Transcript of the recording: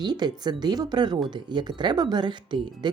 Квіти – це диво природи, яке треба берегти.